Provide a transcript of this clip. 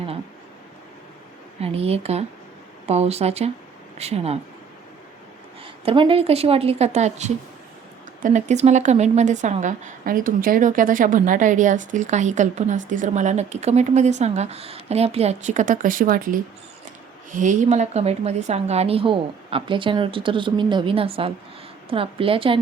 आणि एका पावसाच्या क्षणात. तर मंडळी, कशी वाटली कथा आजची? तर नक्कीच मला कमेंटमध्ये सांगा. आणि तुमच्याही डोक्यात अशा भन्नाट आयडिया असतील, काही कल्पना असतील, तर मला नक्की कमेंटमध्ये सांगा. आणि आपली आजची कथा कशी वाटली हेही मला कमेंटमध्ये सांगा. आणि हो, आपल्या चॅनलवरती जर तुम्ही नवीन असाल तर आपल्या चॅनल.